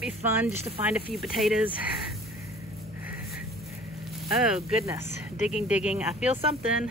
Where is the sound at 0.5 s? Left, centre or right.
Centre.